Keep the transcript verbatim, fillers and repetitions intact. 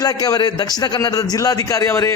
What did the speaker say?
ಇಲಾಖೆಯವರೇ, ದಕ್ಷಿಣ ಕನ್ನಡದ ಜಿಲ್ಲಾಧಿಕಾರಿಯವರೇ.